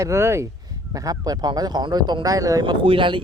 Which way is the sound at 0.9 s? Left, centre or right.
Right.